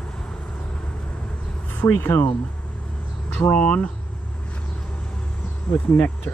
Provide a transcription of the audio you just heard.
Free comb, drawn with nectar.